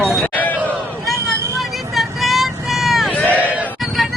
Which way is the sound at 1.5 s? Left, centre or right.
Centre.